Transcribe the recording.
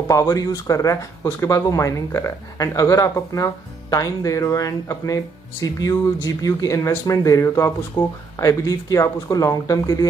Power use कर रहा है, उसके बाद वो माइनिंग कर रहा है। एंड अगर आप अपना टाइम दे रहे हो एंड अपने CPU GPU की इन्वेस्टमेंट दे रहे हो तो आप उसको I believe कि आप उसको लॉन्ग टर्म के लिए।